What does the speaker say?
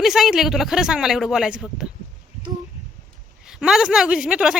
कोणी सांगितलं का तुला? खरं सांग मला, एवढं बोलायचं फक्त. तू. माझंच नाव घेतीस, मी तुला.